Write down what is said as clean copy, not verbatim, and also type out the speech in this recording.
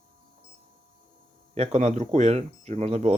Jak ona drukuje, żeby można było.